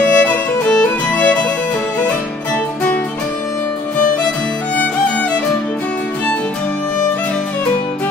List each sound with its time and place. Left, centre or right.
0.0 s music: left
0.7 s music: centre